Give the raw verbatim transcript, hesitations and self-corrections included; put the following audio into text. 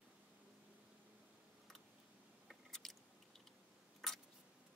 (no speech)